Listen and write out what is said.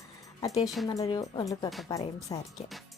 അത്യാവശ്യം നല്ലൊരു ലുക്കൊക്കെ പറയും സാരിക്ക്.